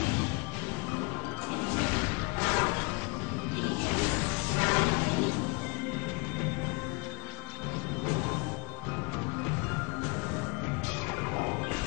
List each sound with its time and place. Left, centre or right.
1.6 s music: centre